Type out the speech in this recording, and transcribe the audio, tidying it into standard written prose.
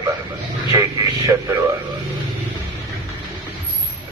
Cek, satu, dua.